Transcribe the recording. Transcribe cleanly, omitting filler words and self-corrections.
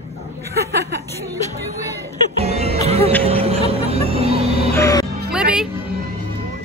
Libby.